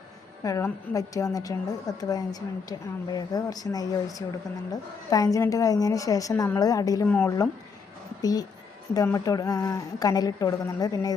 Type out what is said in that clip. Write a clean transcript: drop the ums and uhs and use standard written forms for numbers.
വെള്ളം വറ്റി വന്നിട്ടുണ്ട്. 10-15 മിനിറ്റ് ആകുമ്പോഴേക്ക് കുറച്ച് നെയ്യ് ഒഴിച്ച് കൊടുക്കുന്നുണ്ട്. 15 മിനിറ്റ് കഴിഞ്ഞതിന് ശേഷം നമ്മൾ അടിയിലും മുകളിലും തീ ദമ്മിട്ട് കനലിട്ട് കൊടുക്കുന്നുണ്ട്. പിന്നെ.